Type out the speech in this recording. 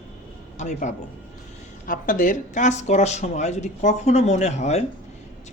আমি পাবো। আপনাদের কাজ করার সময় যদি কখনো মনে হয়।